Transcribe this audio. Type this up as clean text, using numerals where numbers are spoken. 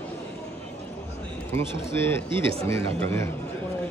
この撮影いいですね、なんかね。